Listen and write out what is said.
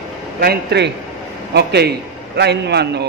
Line 3. Okay. Line 1.